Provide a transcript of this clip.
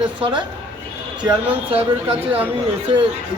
chairman সাহেবের কাছে আমি এসে এই